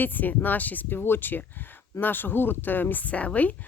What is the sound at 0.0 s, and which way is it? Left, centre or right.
Speech, left.